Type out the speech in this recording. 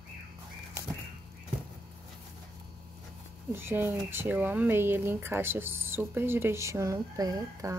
Gente, eu amei, ele encaixa super direitinho no pé, tá?